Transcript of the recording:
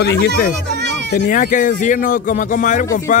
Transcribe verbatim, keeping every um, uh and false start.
Dijiste, tenía que decirnos como comadre, compadre.